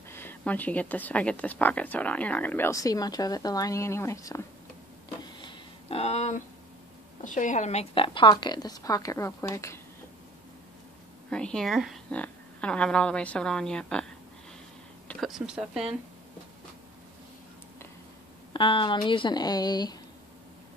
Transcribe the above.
Once you get this, I get this pocket sewed on, you're not going to be able to see much of it, the lining anyway, so. I'll show you how to make that pocket, this pocket real quick. Right here. I don't have it all the way sewed on yet, but to put some stuff in. I'm using a